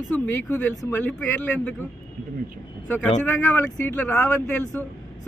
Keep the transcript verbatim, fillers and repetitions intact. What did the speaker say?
మీకు తెలుసు, మళ్ళీ పేర్లు ఎందుకు? సో ఖచ్చితంగా వాళ్ళకి సీట్లు రావని తెలుసు.